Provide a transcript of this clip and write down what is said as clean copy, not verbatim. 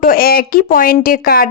একই পয়েন্টে কাট।